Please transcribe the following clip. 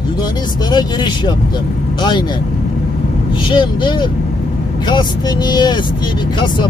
Yunanistan'a giriş yaptım. Aynen. Şimdi Kastanies diye bir kasaba.